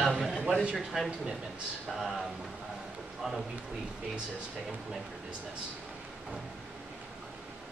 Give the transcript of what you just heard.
What is your time commitment on a weekly basis to implement your business?